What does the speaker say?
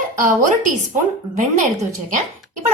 1 teaspoon வெண்ணெய் எடுத்து வச்சிருக்கேன். இப்போ